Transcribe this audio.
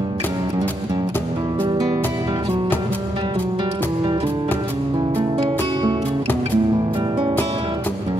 (no speech)